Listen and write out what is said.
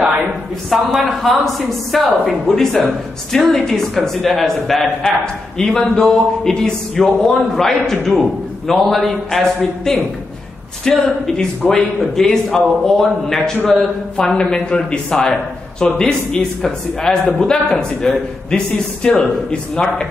Time, if someone harms himself in Buddhism, still it is considered as a bad act, even though it is your own right to do, normally as we think. Still, it is going against our own natural fundamental desire. So this is, as the Buddha considered, this is still is not.